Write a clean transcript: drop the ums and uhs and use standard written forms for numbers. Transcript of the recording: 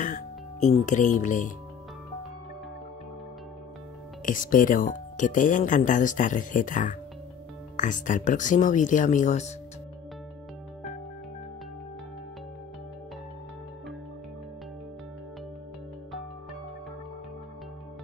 Increíble. Espero que te haya encantado esta receta. Hasta el próximo vídeo, amigos.